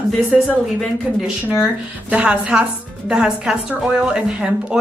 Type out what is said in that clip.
This is a leave-in conditioner that has castor oil and hemp oil.